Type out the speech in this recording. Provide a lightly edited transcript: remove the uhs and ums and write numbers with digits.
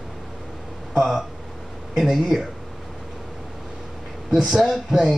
in a year. The sad thing